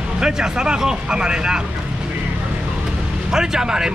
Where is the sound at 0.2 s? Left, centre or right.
Centre.